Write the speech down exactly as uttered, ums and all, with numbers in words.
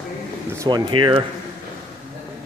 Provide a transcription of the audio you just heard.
This one here.